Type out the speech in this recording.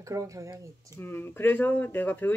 그런 경향이 있지. 그래서 내가 배울